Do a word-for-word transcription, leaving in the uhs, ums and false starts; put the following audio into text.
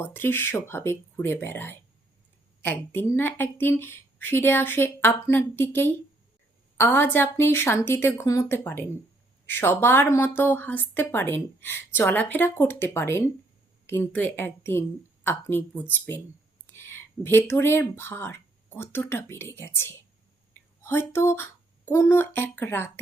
অদৃশ্যভাবে ঘুরে বেড়ায়, একদিন না একদিন ফিরে আসে আপনার দিকেই। আজ আপনি শান্তিতে ঘুমোতে পারেন, সবার মতো হাসতে পারেন, চলাফেরা করতে পারেন, কিন্তু একদিন আপনি বুঝবেন ভেতরের ভার কতটা বেড়ে গেছে। হয়তো কোনো এক রাতে।